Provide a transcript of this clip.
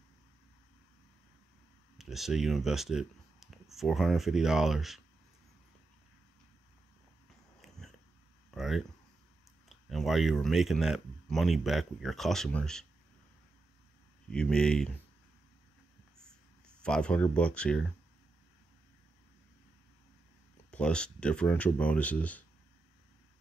Just say you invested $450, right? And while you were making that money back with your customers, you made $500 here, plus differential bonuses.